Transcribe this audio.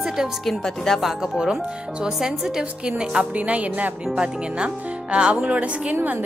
Sensitive skin பற்றி தான் பார்க்க போகிறோம். So sensitive skin அப்படின்னா என்ன அப்படின்னு பார்த்தீங்கன்னா, அவங்களோட ஸ்கின் வந்து